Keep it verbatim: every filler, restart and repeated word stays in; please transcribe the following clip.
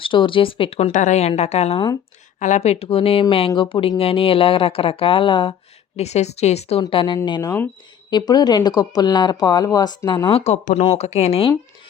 Store చేసి పెట్టుకుంటారో ఎండాకాలం. అలా పెట్టుకుని మ్యాంగో పుడింగ్ అని ఇలా రకరకాల డిషెస్ చేస్తూ ఉంటానండి నేను. ఇప్పుడు రెండు కప్పులున్నర పాలు పోస్తున్నాను కప్పు నూకకేని.